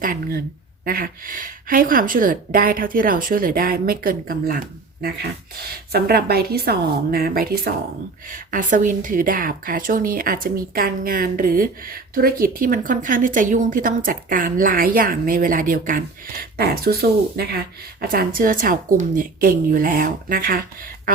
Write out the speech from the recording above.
การเงินนะคะ ให้ความช่วยเหลือได้เท่าที่เราช่วยเหลือได้ไม่เกินกำลังนะคะ สำหรับใบที่2นะใบที่2อัศวินถือดาบค่ะ ช่วงนี้อาจจะมีการงานหรือธุรกิจที่มันค่อนข้างที่จะยุ่งที่ต้องจัดการหลายอย่างในเวลาเดียวกัน แต่สู้ๆนะคะ อาจารย์เชื่อชาวกุมเนี่ยเก่งอยู่แล้วนะคะเอา